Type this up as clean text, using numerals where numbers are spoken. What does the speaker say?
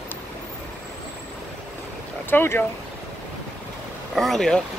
I told y'all earlier.